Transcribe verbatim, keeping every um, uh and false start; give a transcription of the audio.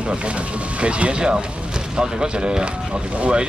来，紧来，紧来，摕钱的啥？头前阁一个啊，头前有啊。